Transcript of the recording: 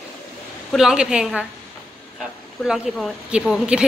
คุณร้องกี่เพลงคะ ครับ คุณร้องกี่เพลงกี่เพลงกี่เพลง?